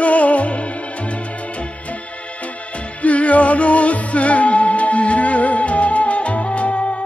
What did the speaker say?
Ya no sentiré.